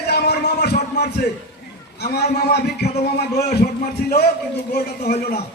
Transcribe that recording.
আমার মামা শট মারছে, আমার মামা বিখ্যাত মামা গোল শট মারছিল, কিন্তু গোলটা তো হইল না।